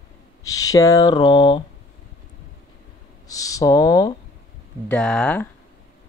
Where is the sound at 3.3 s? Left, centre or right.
Centre.